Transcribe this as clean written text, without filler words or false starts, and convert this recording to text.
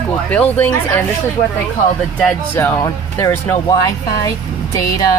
School buildings, and this is what they call the dead zone. There is no Wi-Fi, data.